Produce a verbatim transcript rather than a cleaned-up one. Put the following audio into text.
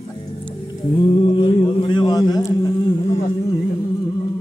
बहुत बढ़िया बात है।